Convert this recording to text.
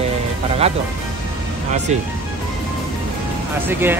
Para gato. Así. Así que